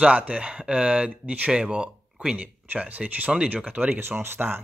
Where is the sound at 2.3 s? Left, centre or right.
Right.